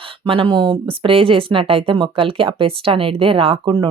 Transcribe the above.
మనము స్ప్రే చేసినట్టయితే మొక్కలకి ఆ పెస్ట్ అనేది రాకుండా.